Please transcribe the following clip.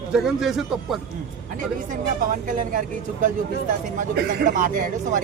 జగన్ చేసే తప్పు అది. అంటే రీసెంట్ గా పవన్ కళ్యాణ్ గారికి చుక్కలు చూపిస్తా, సినిమా చూపిస్తా అని కూడా మాట్లాడాడు. సో మరి.